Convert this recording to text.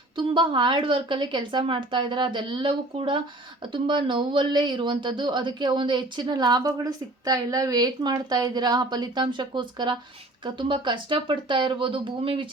ತುಂಬ ಹಾರ್ಡ್ ವರ್ಕಲ್ಲಿ ಕೆಲಸ ಮಾಡ್ತಾ ಇದ್ದಾರೆ. ಅದೆಲ್ಲವೂ ಕೂಡ ತುಂಬ ನೋವಲ್ಲೇ ಇರುವಂಥದ್ದು. ಅದಕ್ಕೆ ಒಂದು ಹೆಚ್ಚಿನ ಲಾಭಗಳು ಸಿಗ್ತಾ ಇಲ್ಲ. ವೇಟ್ ಮಾಡ್ತಾ ಇದ್ದೀರಾ ಆ ಫಲಿತಾಂಶಕ್ಕೋಸ್ಕರ, ತುಂಬ ಕಷ್ಟಪಡ್ತಾ ಇರ್ಬೋದು. ಭೂಮಿ.